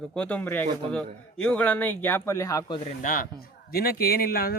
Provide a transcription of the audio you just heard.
ಕೊತ್ತಂಬರಿ ಆಗಿರ್ಬೋದು, ಇವುಗಳನ್ನ ಈ ಗ್ಯಾಪ್ ಅಲ್ಲಿ ಹಾಕೋದ್ರಿಂದ ದಿನಕ್ಕೆ ಏನಿಲ್ಲ ಅಂದ್ರೆ.